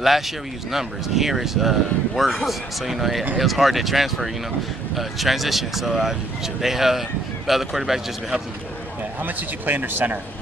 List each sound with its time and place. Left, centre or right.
0.7 s speech: centre
9.2 s a man's voice: right